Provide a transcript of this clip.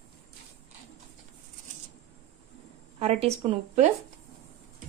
அரை டீஸ்பூன் உப்பு.